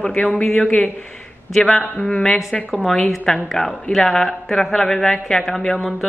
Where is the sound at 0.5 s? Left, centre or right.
Left.